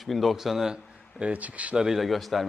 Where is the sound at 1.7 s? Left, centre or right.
Centre.